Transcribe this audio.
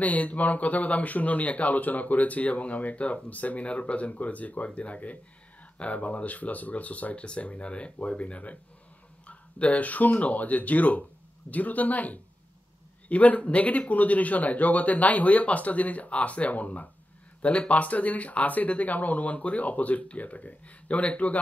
তোমার কথা কথা আমি শূন্য নিয়ে একটা আলোচনা করেছি এবং আমি একটা সেমিনারও প্রেজেন্ট করেছি কয়েকদিন আগে বাংলাদেশ ফিলোসফিক্যাল সোসাইটির সেমিনারে, ওয়েবিনারে। শূন্য যে জিরো, জিরো তো নাই, ইভেন নেগেটিভ কোনো জিনিসও নাই জগতে, নাই হয়ে পাঁচটা জিনিস আছে এমন না। তাহলে পাঁচটা জিনিস আছে, এটা থেকে আমরা অনুমান করি অপোজিট ইয়েটাকে। যেমন একটু আগে।